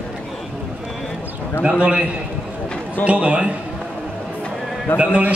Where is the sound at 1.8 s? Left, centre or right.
Right.